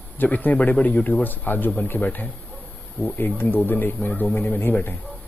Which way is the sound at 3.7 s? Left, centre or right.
Left.